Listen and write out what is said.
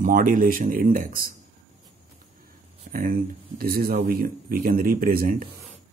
Modulation index, and this is how we can represent.